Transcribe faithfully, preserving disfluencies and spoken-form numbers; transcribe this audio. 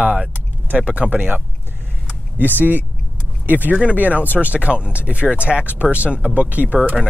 Uh, type of company up. You see, if you're gonna be an outsourced accountant, if you're a tax person, a bookkeeper, or an